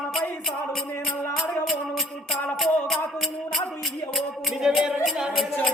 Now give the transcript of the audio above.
పైసాలు నేనల్లా అడగబోను, చుట్టాల పోగాకు నువ్వు నాకు ఇయ్యబోకు. నిజమే.